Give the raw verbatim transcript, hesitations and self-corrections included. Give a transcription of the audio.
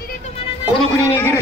この国に生きる。